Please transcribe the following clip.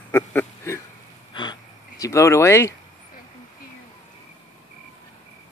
Did you blow it away? So confused.